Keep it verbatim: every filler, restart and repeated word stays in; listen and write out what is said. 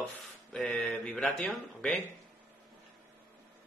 Of uh, vibration, okay?